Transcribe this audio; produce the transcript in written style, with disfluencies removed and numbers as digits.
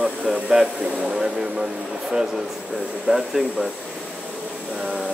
Not a bad thing, everyone refers it as a bad thing, but.